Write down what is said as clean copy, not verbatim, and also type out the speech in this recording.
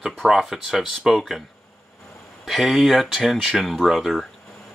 The prophets have spoken. Pay attention, brother.